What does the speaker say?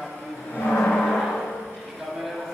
I kamehlele.